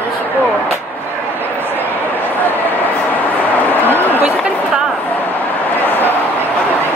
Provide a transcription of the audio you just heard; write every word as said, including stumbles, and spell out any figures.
주시고. 음, 이거 색깔 이쁘다.